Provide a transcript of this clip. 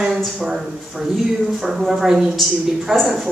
For you, for whoever I need to be present for.